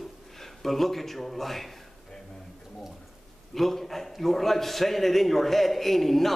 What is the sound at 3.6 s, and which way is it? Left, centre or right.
A man's voice, centre.